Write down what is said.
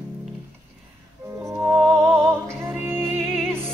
O.